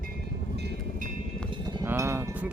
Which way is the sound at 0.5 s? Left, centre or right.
Right.